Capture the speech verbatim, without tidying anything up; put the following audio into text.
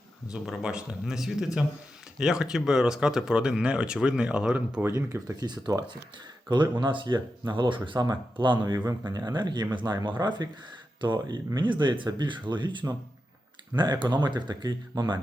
Зубр, бачите, не світиться. І я хотів би розказати про один неочевидний алгоритм поведінки в такій ситуації. Коли у нас є, наголошую, саме планові вимкнення енергії, ми знаємо графік, то мені здається, більш логічно не економити в такий момент.